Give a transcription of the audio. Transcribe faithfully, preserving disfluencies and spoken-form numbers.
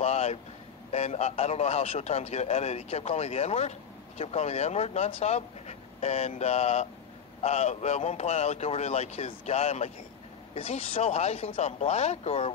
Live, and I, I don't know how Showtime's gonna edit. He kept calling me the N-word. He kept calling me the N-word nonstop. And uh, uh, at one point, I look over to like his guy. I'm like, is he so high he thinks I'm black or?